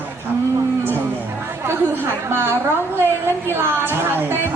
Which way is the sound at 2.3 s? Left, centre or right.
Right.